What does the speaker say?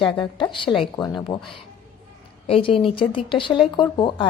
জায়গাটা সেলাই করে নেব। এই যে নিচের দিকটা সেলাই করব আর।